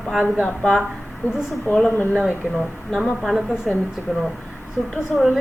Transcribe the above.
பாதுகாப்பாக புதுசு போல் மின்ன வைக்கணும். நம்ம பணத்தை சேமிச்சுக்கணும். சுற்றுச்சூழலையும்.